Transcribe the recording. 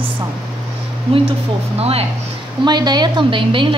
Muito fofo, não é? Uma ideia também bem